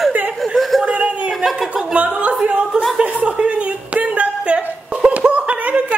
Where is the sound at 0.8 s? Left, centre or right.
Right.